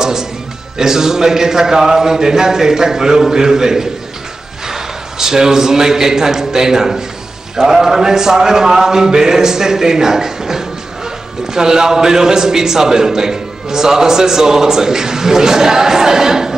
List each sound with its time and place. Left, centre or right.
0.0 s music: centre
0.7 s a man's voice: centre